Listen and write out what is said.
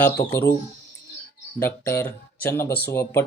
ಅಧ್ಯಾಪಕರು ಡಾಕ್ಟರ್ ಚನ್ನಬಸವ.